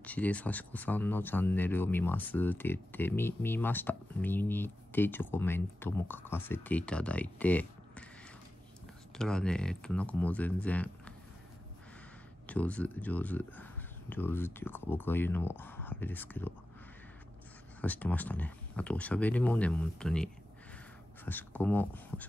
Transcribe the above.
で刺し子さんのチャンネルを見ますって言って、見ました。見に行って一応コメントも書かせていただいて、そしたらね、なんかもう全然、上手、上手、上手っていうか、僕が言うのもあれですけど、指してましたね。あと、おしゃべりもね、本当に、刺し子もおし